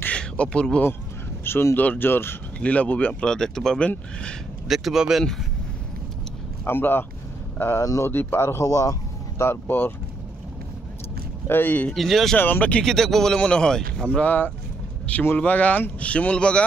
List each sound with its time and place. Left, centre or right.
0.1 s a sound: centre
0.5 s speech: centre
1.4 s speech: left
1.8 s speech: left
2.6 s speech: left
3.3 s speech: centre
4.6 s speech: centre
6.6 s speech: left
9.4 s speech: left
11.4 s speech: left
11.9 s speech: centre
12.4 s speech: left
12.8 s speech: centre